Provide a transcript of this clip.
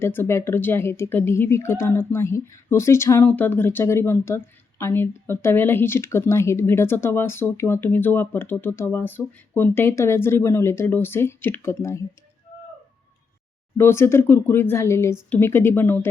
त्याचं बॅटर जे आहे ते कधीही विकत आणत नाही. डोसे छान होतात, घरच्या घरी बनतात आणि तव्यालाही चिटकत नाहीत. भिडाचा तवा असो किंवा तुम्ही जो वापरतो तो तवा असो, कोणत्याही तव्यात जरी बनवले तर डोसे चिटकत नाहीत. डोसे तर कुरकुरीत झालेलेच. तुम्ही कधी बनवताय?